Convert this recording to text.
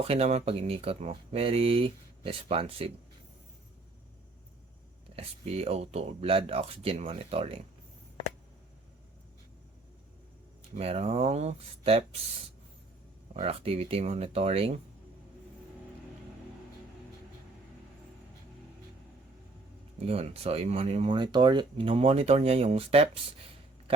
Okay naman pag inikot mo. Very responsive. SpO2, blood oxygen monitoring. Merong steps or activity monitoring. Yun. So, i-monitor niya yung steps.